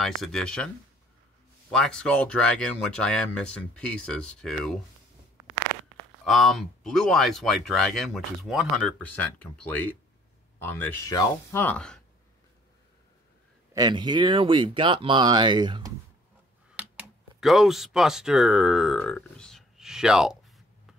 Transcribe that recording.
Nice addition. Black Skull Dragon, which I am missing pieces to. Blue Eyes White Dragon, which is 100% complete on this shelf. Huh. And here we've got my Ghostbusters shelf.